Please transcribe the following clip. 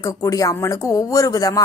இருக்கக்கூடிய அம்மனுக்கு ஒவ்வொரு விதமா.